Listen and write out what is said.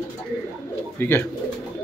ठीक है।